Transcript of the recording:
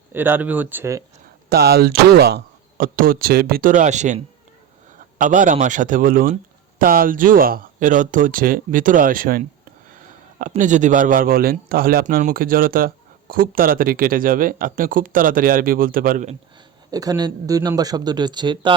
এর আরবি হচ্ছে তাল জোয়া, অর্থ হচ্ছে ভিতরে আসেন। আবার আমার সাথে বলুন, তাল জোয়া, এর অর্থ হচ্ছে ভিতরে আসেন। আপনি যদি বারবার বলেন তাহলে আপনার মুখের জড়তা খুব তাড়াতাড়ি কেটে যাবে, আপনি খুব তাড়াতাড়ি আরবি বলতে পারবেন। এখানে 2 নম্বর শব্দটি হচ্ছে।